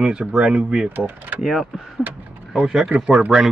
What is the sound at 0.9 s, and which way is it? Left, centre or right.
Speech, right.